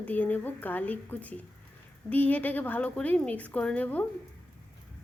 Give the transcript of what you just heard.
দিয়ে নেব গার্লিক কুচি। দিয়ে এটাকে ভালো করে মিক্স করে নেব।